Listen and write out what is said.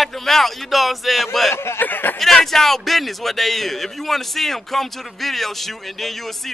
Them out, you know what I'm saying? But it ain't y'all business what they is. If you want to see him, come to the video shoot and then you will see.